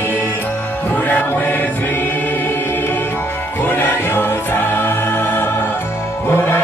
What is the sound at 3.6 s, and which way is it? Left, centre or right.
Music, left.